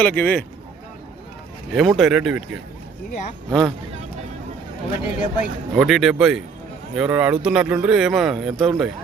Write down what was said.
ఇవి ఏముంటాయి రేటు వీటికి? 1.70. ఎవరు అడుగుతున్నట్లుండ్రు, ఏమో ఎంత ఉన్నాయి?